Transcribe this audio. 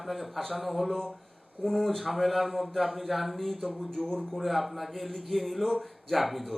আপনাকে ফাঁসানো হলো, কোনো ঝামেলার মধ্যে আপনি যাননি, তবু জোর করে আপনাকে লিখিয়ে নিল যে আপনি দোষী।